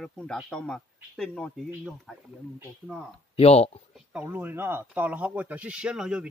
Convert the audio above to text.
Phun đã tao mà tên nó chỉ do hải yến mình cổ nó. Yo. Tao luôn nó, tao là học qua cho xí xiên nó.